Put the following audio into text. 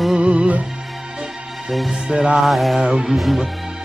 Thinks that I am.